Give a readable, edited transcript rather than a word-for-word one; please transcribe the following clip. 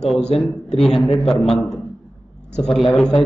2300 per month. So for level 5